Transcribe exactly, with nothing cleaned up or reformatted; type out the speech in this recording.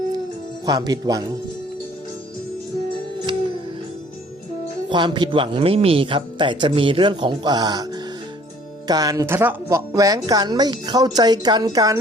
ความผิดหวัง ความผิดหวังไม่มีครับ แต่จะมีเรื่องของอา การทะเลาะเบาะแว้งกันไม่เข้าใจกันการ